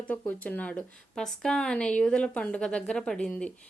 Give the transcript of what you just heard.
కూర్చున్నాడు. పస్కా అనే యూదుల పండుగ దగ్గర పడింది.